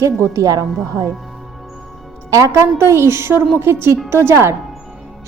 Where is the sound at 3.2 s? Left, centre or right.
Right.